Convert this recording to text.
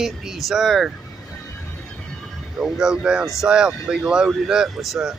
Empties there. Gonna go down south and be loaded up with something.